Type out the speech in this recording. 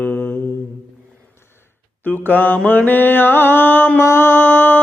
तुका म्हणे आम्हा.